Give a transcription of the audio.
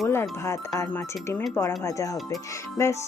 আর ভাত আর মাছের ডিমের বড়া ভাজা হবে, ব্যাস।